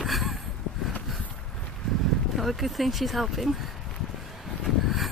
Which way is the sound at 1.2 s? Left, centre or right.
Left.